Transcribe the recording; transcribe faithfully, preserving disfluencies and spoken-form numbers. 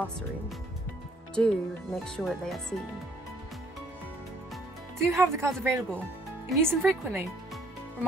Classroom. Do make sure that they are seen. Do have the cards available and use them frequently.